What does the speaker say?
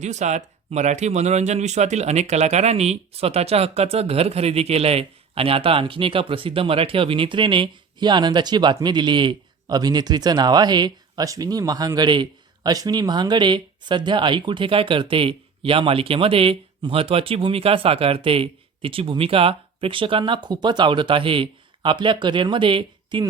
दिवसात मराठी मनोरंजन विश्वातील अनेक कलाकारांनी स्वतःच्या हक्काचं घर खरेदी केलंय आणि आता आणखीन एका प्रसिद्ध मराठी अभिनेत्रीने ही आनंदाची बातमी दिली आहे. अभिनेत्रीचं नाव आहे अश्विनी महांगडे. अश्विनी महांगडे सध्या आई कुठे काय करते या मालिकेमध्ये महत्त्वाची भूमिका साकारते. तिची भूमिका प्रेक्षकांना खूपच आवडत आहे. आपल्या करिअरमध्ये ती.